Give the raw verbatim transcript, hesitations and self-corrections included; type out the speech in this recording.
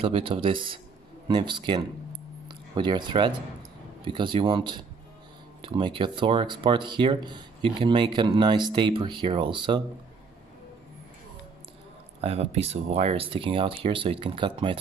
Bit of this nymph skin with your thread, because you want to make your thorax part here. You can make a nice taper here also. I have a piece of wire sticking out here so it can cut my